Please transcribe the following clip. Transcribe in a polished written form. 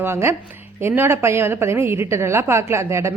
பண்ணுவாங்க. என்னோட பையன் வந்து பார்த்திங்கன்னா இருட்டுனெல்லாம் பார்க்கல, அந்த இடமே.